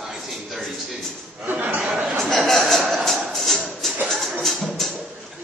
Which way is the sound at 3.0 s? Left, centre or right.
Centre.